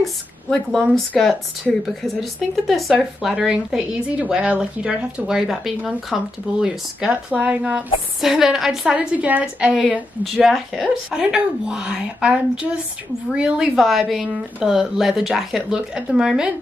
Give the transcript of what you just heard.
Like long skirts too, because I just think that they're so flattering. They're easy to wear, like you don't have to worry about being uncomfortable, your skirt flying up. So then I decided to get a jacket. I don't know why, I'm just really vibing the leather jacket look at the moment.